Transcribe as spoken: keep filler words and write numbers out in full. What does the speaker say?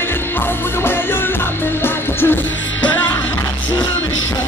It all with the way you love me like you do, but I had to be sure.